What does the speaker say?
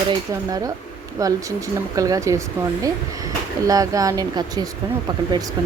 ఎవరైతే ఉన్నారో వాళ్ళు చిన్న చిన్న ముక్కలుగా చేసుకోండి. ఇలాగా నేను కట్ చేసుకొని పక్కన పెట్టుకున్నాను.